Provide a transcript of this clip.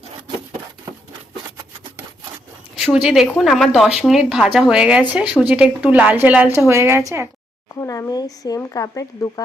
সুজি দেখুন আমার 10 মিনিট ভাজা হয়ে গেছে, সুজিটা একটু লালচে লালচে হয়ে গেছে। এখন আমি এই সেম কাপের 2 কাপ।